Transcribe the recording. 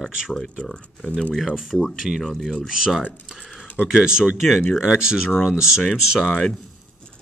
X right there. And then we have 14 on the other side. Okay, so again, your x's are on the same side.